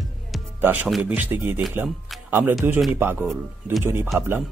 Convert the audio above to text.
তার সঙ্গে মিশতে গিয়ে দেখলাম আমরা দুজনই পাগল। দুজনই ভাবলাম।